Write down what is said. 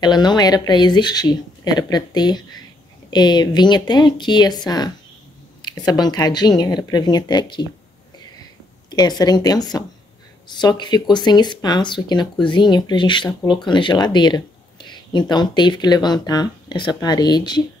Ela não era pra existir, era pra ter, vir até aqui essa bancadinha, era pra vir até aqui. Essa era a intenção. Só que ficou sem espaço aqui na cozinha pra gente tá colocando a geladeira. Então, teve que levantar essa parede.